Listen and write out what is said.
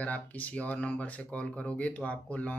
अगर आप किसी और नंबर से कॉल करोगे तो आपको लॉन्ग।